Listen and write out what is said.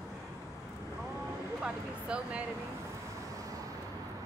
Oh, you about to be so mad at me.